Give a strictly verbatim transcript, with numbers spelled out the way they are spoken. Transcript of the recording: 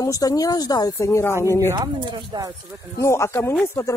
Потому что они рождаются Они неравными. Неравными рождаются, в этом и Ну, а коммунист.